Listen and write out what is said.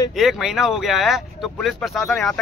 एक महीना हो गया है तो पुलिस प्रशासन यहाँ तक।